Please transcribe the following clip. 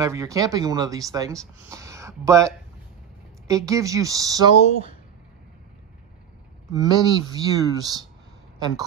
Whenever you're camping in one of these things, but it gives you so many views and